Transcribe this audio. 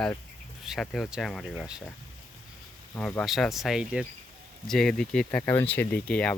আর সাথে হচ্ছে আমারই বাসা। আমার বাসার সাইডে যেদিকেই তাকাবেন সেদিকেই।